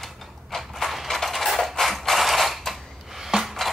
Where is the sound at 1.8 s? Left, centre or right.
Centre.